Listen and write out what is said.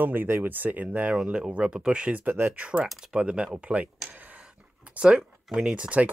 Normally they would sit in there on little rubber bushes, but they're trapped by the metal plate. So we need to take